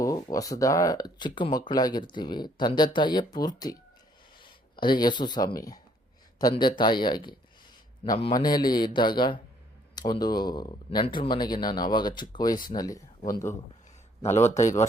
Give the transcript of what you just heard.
ಹೊಸದಾ ಚಿಕ್ಕ ಮಕ್ಕಳಾಗಿರ್ತೀವಿ, ತಂದೆ ತಾಯಿಯೇ ಪೂರ್ತಿ. ಅದೇ ಯೇಸು ಸ್ವಾಮಿ ತಂದೆ ತಾಯಿಯಾಗಿ ನಮ್ಮ ಮನೆಯಲ್ಲಿ ಇದ್ದಾಗ ಒಂದು ನೆಂಟರ ಮನೆಗೆ ನಾನು ಆವಾಗ ಚಿಕ್ಕ ವಯಸ್ಸಿನಲ್ಲಿ ಒಂದು 45 ವರ್ಷ.